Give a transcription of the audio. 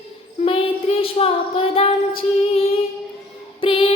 मैत्री श्वापदांची. प्रेम.